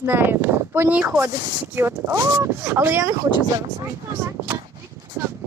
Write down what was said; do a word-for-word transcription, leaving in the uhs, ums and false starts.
Нею. По ній ходить такі от. О, але я не хочу зараз свої кросівки.